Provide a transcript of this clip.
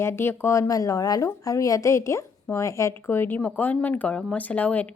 ইয়াত দি অকণমান লৰালোঁ আৰু ইয়াতে এতিয়া মই এড কৰি দিম অকণমান গৰম মছলাও এড।